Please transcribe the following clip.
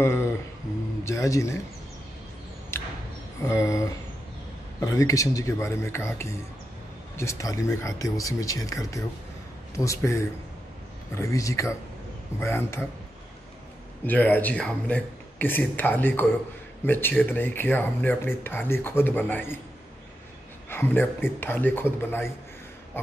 जया जी ने रवि किशन जी के बारे में कहा कि जिस थाली में खाते हो उसी में छेद करते हो, तो उस पर रवि जी का बयान था, जया जी हमने किसी थाली को में छेद नहीं किया, हमने अपनी थाली खुद बनाई, हमने अपनी थाली खुद बनाई।